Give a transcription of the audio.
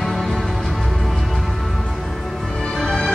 (no speech)